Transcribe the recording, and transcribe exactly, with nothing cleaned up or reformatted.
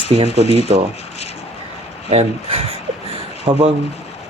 Tingnan ko dito. And habang